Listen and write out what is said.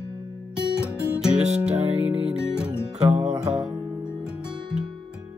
Just ain't any old Carhartt.